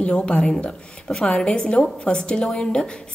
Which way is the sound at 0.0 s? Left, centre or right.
Centre.